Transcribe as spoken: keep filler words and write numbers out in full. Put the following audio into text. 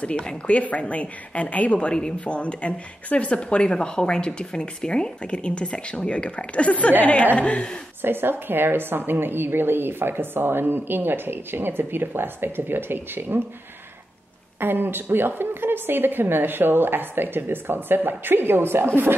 And queer friendly and able-bodied informed and sort of supportive of a whole range of different experience, like an intersectional yoga practice. Yeah. Yeah. So self-care is something that you really focus on in your teaching. It's a beautiful aspect of your teaching. And we often kind of see the commercial aspect of this concept, like treat yourself.